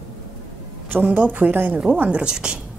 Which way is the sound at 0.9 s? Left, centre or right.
Right.